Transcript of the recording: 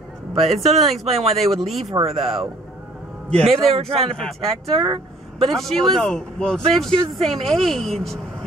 But it still doesn't explain why they would leave her, though. Yeah, maybe they were trying to protect her. But if she was, the same age.